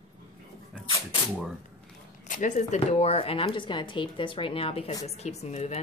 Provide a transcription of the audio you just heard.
That's the door. This is the door, and I'm just going to tape this right now because this keeps moving.